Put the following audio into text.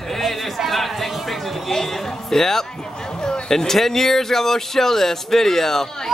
Hey, there's Scott taking pictures again. Yep. In 10 years, I'm going to show this video.